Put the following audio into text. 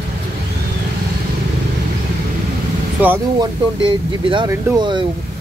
So அதுவும் 128 GB தான். ரெண்டும்.